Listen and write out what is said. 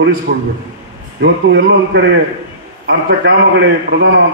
ಹೋಲಿಸ್ಕೊಳ್ಬೇಕು. ಇವತ್ತು ಎಲ್ಲೊಂದು ಕಡೆ ಅರ್ಥ ಕಾಮಗಳೇ ಪ್ರಧಾನ.